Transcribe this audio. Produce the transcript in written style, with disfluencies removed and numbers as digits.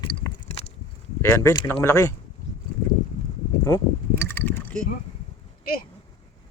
Ayan, Ben, pinakamalaki. Oh. Okay. Okay.